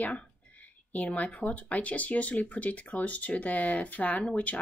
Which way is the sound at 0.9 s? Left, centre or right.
Left.